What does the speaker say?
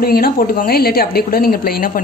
போடுவீங்கன்னா போட்டுக்கோங்க, இல்லாட்டி அப்படியே கூட நீங்கள் ப்ளைனாக பண்ணி.